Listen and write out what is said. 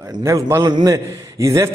Νέους, μάλλον είναι η δεύτερη.